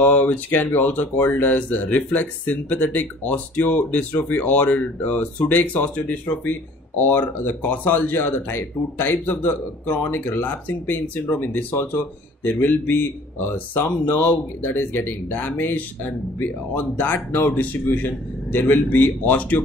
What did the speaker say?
Which can be also called as the reflex sympathetic osteodystrophy or Sudeck's osteodystrophy, or the causalgia, the two types of the chronic relapsing pain syndrome. In this also there will be some nerve that is getting damaged, and on that nerve distribution there will be